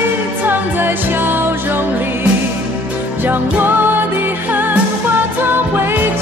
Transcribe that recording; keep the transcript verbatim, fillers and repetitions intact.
藏在笑容里，让我的恨化作灰。